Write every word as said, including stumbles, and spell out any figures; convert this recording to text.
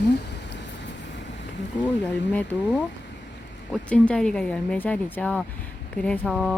그리고 열매도 꽃진 자리가 열매 자리죠. 그래서.